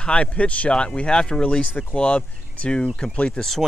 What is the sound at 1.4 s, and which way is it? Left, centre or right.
Speech, left.